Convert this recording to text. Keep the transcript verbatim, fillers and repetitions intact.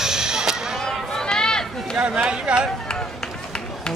You got it, Matt. You got it.